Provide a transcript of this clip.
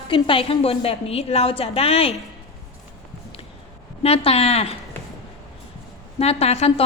ขึ้นไปข้างบนแบบนี้เราจะได้ หน้าตาขั้นตอน